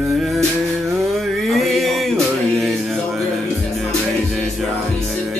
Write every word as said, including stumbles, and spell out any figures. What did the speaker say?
I really hope you play this, 'cause old girl, you test my patience with all these.